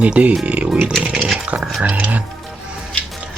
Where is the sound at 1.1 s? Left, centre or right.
Centre.